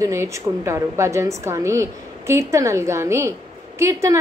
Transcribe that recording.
నేర్చుకుంటారు. భజన్స్ కానీ కీర్తనలు కానీ. కీర్తన.